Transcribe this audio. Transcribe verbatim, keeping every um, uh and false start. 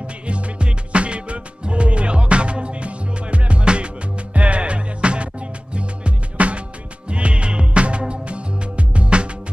Die ich mir täglich gebe. O wie der Orgasmus, den ich nur bei Rap erlebe. L wie der Stress, den du kriegst, wenn ich am Mic bin. I.